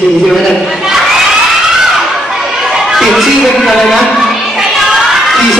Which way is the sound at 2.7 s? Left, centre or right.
Centre.